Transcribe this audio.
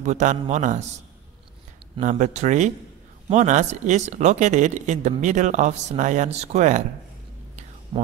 Sebutan Monas. Number 3, Monas is located in the middle of Senayan Square.